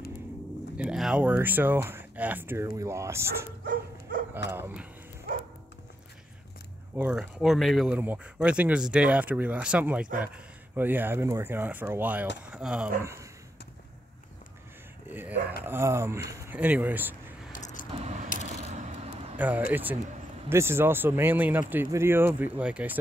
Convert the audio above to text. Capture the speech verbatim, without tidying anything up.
an hour or so after we lost. Um, or, or maybe a little more. Or I think it was the day after we lost, something like that. But yeah, I've been working on it for a while. Um, yeah, um, anyways, uh, it's an, this is also mainly an update video, but like I said,